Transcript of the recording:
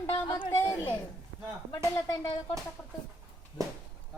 രണ്ടാമത്തേല്ലേ ഇവിടെ അല്ലത്തെ കുറച്ചപ്പുറത്ത്.